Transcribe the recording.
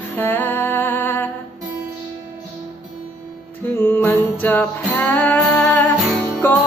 พ้ ถึงมันจะแพ้ ก็